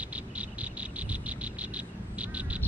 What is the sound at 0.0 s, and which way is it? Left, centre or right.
Frog, centre.